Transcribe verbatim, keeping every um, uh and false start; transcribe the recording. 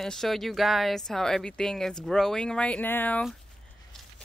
And show you guys how everything is growing right now.